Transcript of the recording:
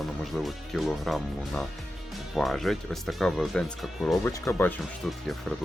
Можливо, кілограм вона важить. Ось така велетенська коробочка. Бачимо, що тут є.